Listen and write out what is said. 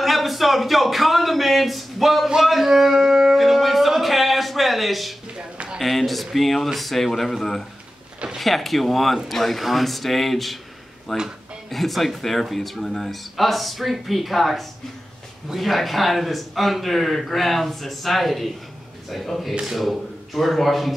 Episode of Yo Condiments. What? Yeah. Gonna win some cash relish. And just being able to say whatever the heck you want, like on stage, like it's like therapy. It's really nice. Us street peacocks, we got kind of this underground society. It's like, okay, so George Washington.